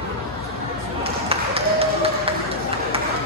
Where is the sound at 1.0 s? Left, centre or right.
Centre.